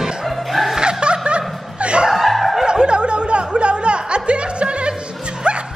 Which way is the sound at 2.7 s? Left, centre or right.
Right.